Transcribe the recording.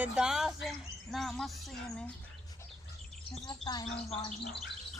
Даже на машини. Не звертаємо уваги.